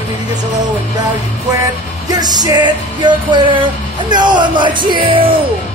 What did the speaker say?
You get so low and brow, you quit. You're shit, you're a quitter. No one likes you.